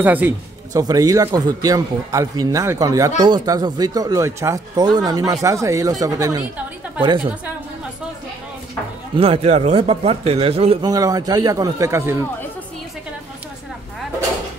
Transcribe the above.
Es así, sofreírla con su tiempo. Al final, cuando ya todo está sofrito, lo echas todo en la misma salsa y lo sofreímos. Ahorita, para que no sea muy masoso todo. No, este arroz es para aparte. Eso no lo vas a echar ya cuando esté casi. No, eso sí, yo sé que el arroz se va a hacer aparte.